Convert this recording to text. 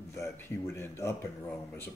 that he would end up in Rome as a